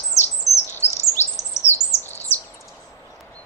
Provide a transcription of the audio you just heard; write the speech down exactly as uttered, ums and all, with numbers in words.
(no speech)